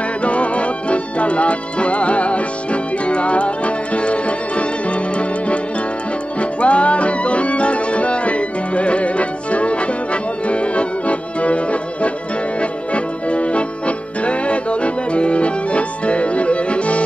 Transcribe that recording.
Vedo tutta l'acqua scintillare, guardo la luna in mezzo che fa luce, vedo le mille stelle.